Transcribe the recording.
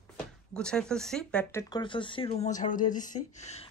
গুছাই ফেলছি, প্যাট টেট করে ফেলছি, রুমও ঝাড়ু দিয়ে দিছি।